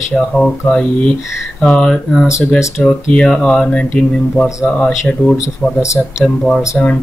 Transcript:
Hawkeye Suggested Kia 19 members are scheduled for the September 17.